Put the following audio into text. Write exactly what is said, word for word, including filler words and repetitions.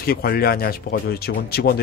어떻게 관리하냐 싶어가지고 직원, 직원들.